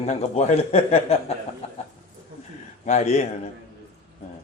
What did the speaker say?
นั่งกระบวยเลย ง่ายดีนะ